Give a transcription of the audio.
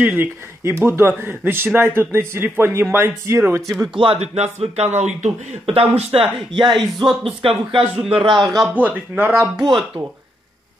И буду начинать тут на телефоне монтировать и выкладывать на свой канал YouTube, потому что я из отпуска выхожу работать на работу.